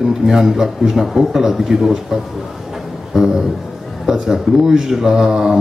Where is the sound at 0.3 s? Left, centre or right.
Centre.